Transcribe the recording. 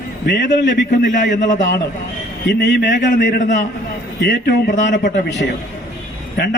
വേതനം ലഭിക്കുന്നില്ല എന്നുള്ളതാണ് ഇന്ന് ഈ മേഖല നേരിടുന്ന ഏറ്റവും പ്രധാനപ്പെട്ട വിഷയം.